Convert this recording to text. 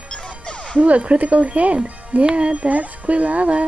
Ooh, a critical hit. Yeah, that's Quilava.